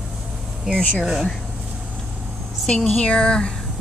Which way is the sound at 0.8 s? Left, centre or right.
Left.